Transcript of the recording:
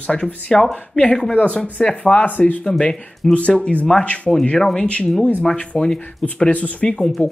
Site oficial. Minha recomendação é que você faça isso também no seu smartphone. Geralmente no smartphone os preços ficam um pouco